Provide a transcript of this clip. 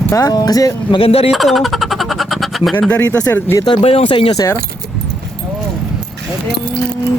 Ha? Kasi maganda rito, oh. Maganda rito, sir. Dito ba yung sa inyo, sir? Oo. Ito yung